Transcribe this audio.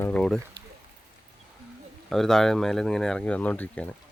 Road. അവർ താഴെ മേലെ നിന്ന് ഇങ്ങനെ ഇറങ്ങി വന്നുകൊണ്ടിരിക്കുകയാണ്.